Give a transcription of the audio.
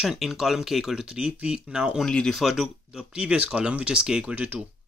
In column k equal to 3, we now only refer to the previous column, which is k equal to 2.